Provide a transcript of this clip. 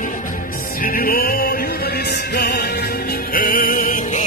С сединою на висках. Это